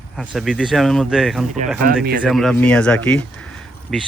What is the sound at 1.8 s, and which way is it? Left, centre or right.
Speech, right.